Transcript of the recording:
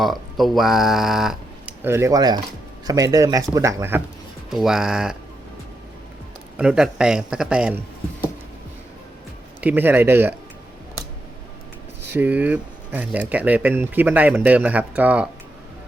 ตัว เรียกว่าอะไรอะ Commander Mass Product นะครับ ตัว มนุษย์ดัดแปลงตั๊กแตน ที่ไม่ใช่ไรเดอร์อะ ชื่อเดี๋ยวแกะเลยเป็นพี่บันไดเหมือนเดิมนะครับ ก็